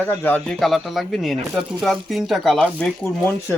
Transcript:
টাকা। যার যে কালারটা লাগবে নিয়ে নেবে। এটা টোটাল তিনটা কালার, বেকুর মনসে।